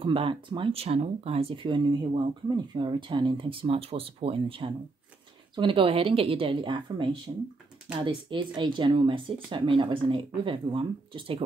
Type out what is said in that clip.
Welcome back to my channel, guys. If you are new here, welcome, and if you are returning, thanks so much for supporting the channel. So I'm going to go ahead and get your daily affirmation. Now this is a general message, so it may not resonate with everyone. Just take what